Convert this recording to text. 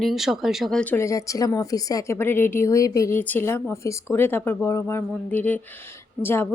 সকাল সকাল চলে যাচ্ছিলাম অফিসে, একেবারে রেডি হয়ে বেরিয়েছিলাম অফিস করে, তারপর বড় মার মন্দিরে যাব।